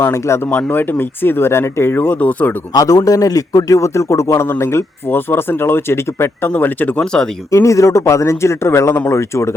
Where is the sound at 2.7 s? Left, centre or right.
Left.